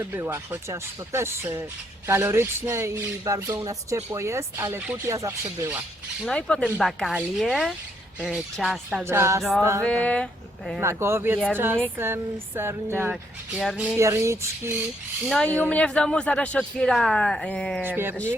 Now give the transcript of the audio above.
Była, chociaż to też kaloryczne i bardzo u nas ciepło jest, ale kutia zawsze była. No i potem bakalie, ciasta drożdżowe, Makowiec piernik. czasem, sernik, Tak, piernik. pierniczki. No i u mnie w domu zaraz się otwiera Śpiewnik.